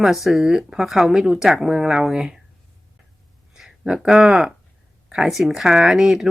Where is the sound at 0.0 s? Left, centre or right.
Centre.